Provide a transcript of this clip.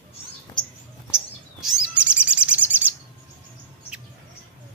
(no speech)